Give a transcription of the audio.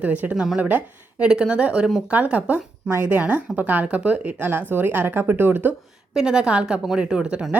വെച്ചിട്ട് നമ്മളിവിടെ എടുക്കുന്നത് ഒരു 3/4 കപ്പ് മൈദയാണ്. അപ്പോൾ കാൽ കപ്പ് അല്ല സോറി അര കപ്പ് ഇട്ട് കൊടുത്തു. പിന്നെ ഇതാ കാൽ കപ്പും കൂടി ഇട്ട് കൊടുത്തിട്ടുണ്ട്.